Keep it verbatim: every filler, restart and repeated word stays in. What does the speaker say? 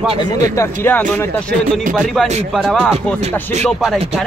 El mundo está girando, no está yendo ni para arriba ni para abajo, se está yendo para el carajo.